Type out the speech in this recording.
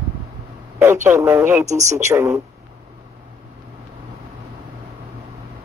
Hey, K Moon. Hey, DC Trini.